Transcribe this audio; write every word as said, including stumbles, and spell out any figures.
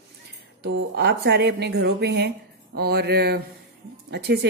तो आप सारे अपने घरों पे हैं और अच्छे से।